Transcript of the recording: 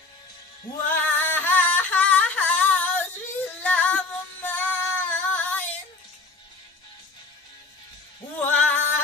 Wow, sweet love of mine. Wow.